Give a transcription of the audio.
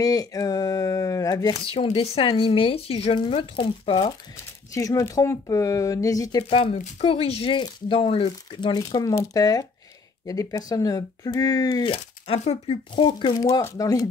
Mais la version dessin animé, si je ne me trompe pas. Si je me trompe, n'hésitez pas à me corriger dans les commentaires. Il y a des personnes un peu plus pro que moi dans les